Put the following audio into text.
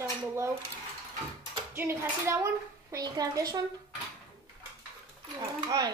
Down below. Junior, can I see that one? And you can have this one? Yeah. All right.